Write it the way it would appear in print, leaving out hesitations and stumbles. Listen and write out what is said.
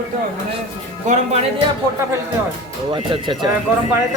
মানে গরম পানি দিয়ে ফোটটা ফেলতে হয়। ও আচ্ছা আচ্ছা আচ্ছা। গরম পানিতে।